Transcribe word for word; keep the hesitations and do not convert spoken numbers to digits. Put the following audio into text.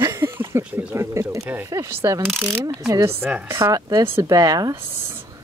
Actually, his eye looked okay. Fish seventeen. I This one's a just bass. caught this bass.